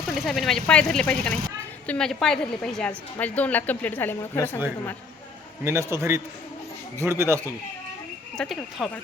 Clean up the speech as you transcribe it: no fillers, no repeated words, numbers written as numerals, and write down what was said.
लोखंडे साहेबांनी माझे पाय धरले पाहिजे का नाही? तुम्ही माझे पाय धरले पाहिजे आज, माझे 2 लाख कंप्लीट झाल्यामुळे. खरं सांगते तुम्हाला. मी नसतो धरीत, झुडपीत असतो मी. जाते का थोबाड.